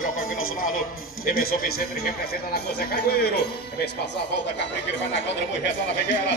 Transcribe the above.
Aqui no nosso lado. Emerson Vicente representa na coisa Cajueiro. Vem passar a volta, Caprique, ele vai na quadra, muito reta na Pequena.